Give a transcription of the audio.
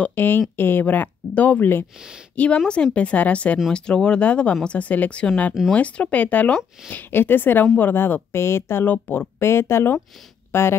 En hebra doble. Y vamos a empezar a hacer nuestro bordado. Vamos a seleccionar nuestro pétalo. Este será un bordado pétalo por pétalo para